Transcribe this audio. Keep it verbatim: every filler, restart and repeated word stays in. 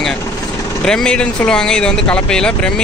பிரமிடுன்னு சொல்லுவாங்க. இது வந்து கலப்பையில் பிரமி.